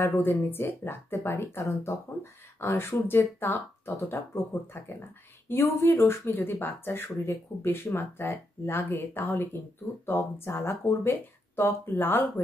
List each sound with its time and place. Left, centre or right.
0.0 s speech: left
5.5 s speech: left